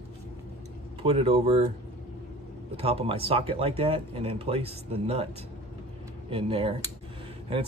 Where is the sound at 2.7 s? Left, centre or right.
Centre.